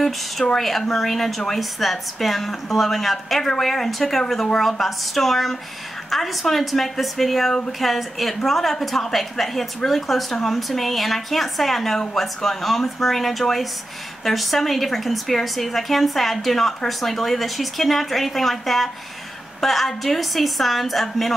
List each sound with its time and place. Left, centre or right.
0.6 s a woman's voice: centre